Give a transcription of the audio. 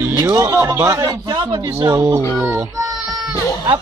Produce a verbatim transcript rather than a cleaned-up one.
Ёба. Все, побежал. Во-во-во.